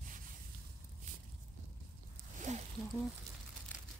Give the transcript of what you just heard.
ดอกนี้